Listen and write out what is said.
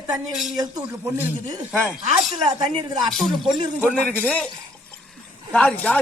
தண்ணி இருக்குது, எழுத்து வீட்டுல பொண்ணு இருக்குது. ஆத்துல தண்ணி இருக்குது, அத்தை வீட்டுல பொண்ணு இருக்குது. பொண்ணு இருக்குது. யாரு?